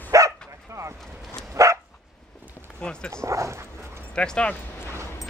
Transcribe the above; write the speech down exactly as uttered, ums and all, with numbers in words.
Dax dog. Who wants this? Dax dog.